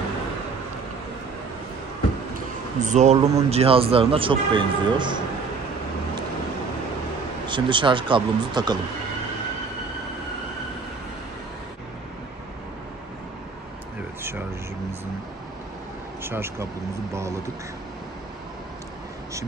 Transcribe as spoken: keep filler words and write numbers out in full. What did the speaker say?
Zorlu'nun cihazlarına çok benziyor. Şimdi şarj kablomuzu takalım. Evet, şarjımızın şarj kablomuzu bağladık. Şimdi